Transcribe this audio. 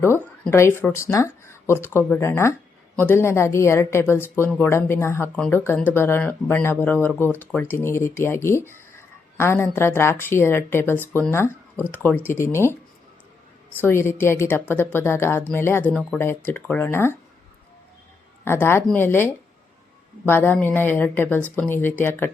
Dry ಫ್ರೂಟ್ಸ್ನ ಹುರ್ದ್ಕೊಬಿಡೋಣ. ಮೊದಲನೇದಾಗಿ 2 table spoon ಗೋಡಂಬಿನ ಹಾಕ್ಕೊಂಡು ಕಂದು ಬಣ್ಣ ಬರೋವರೆಗೂ ಹುರ್ದ್ಕೊಳ್ತೀನಿ ಈ ರೀತಿಯಾಗಿ. ಆನಂತರ ದ್ರಾಕ್ಷಿ 2 ಟೇಬಲ್ ಸ್ಪೂನ್ನ ಹುರ್ದ್ಕೊಳ್ತಿದ್ದೀನಿ. ಸೊ ಈ ರೀತಿಯಾಗಿ ದಪ್ಪ ದಪ್ಪದಾಗ ಆದಮೇಲೆ ಅದನ್ನು ಕೂಡ ಎತ್ತಿಟ್ಕೊಳ್ಳೋಣ. ಅದಾದಮೇಲೆ ಬಾದಾಮಿನ 2 ಟೇಬಲ್ ಸ್ಪೂನ್ ಈ ರೀತಿಯಾಗಿ ಕಟ್.